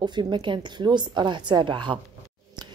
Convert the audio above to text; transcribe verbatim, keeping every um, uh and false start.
وفيما كانت الفلوس راه تابعها.